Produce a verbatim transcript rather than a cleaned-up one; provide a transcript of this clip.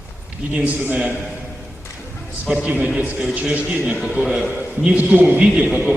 Единственное спортивное детское учреждение, которое не в том виде, в котором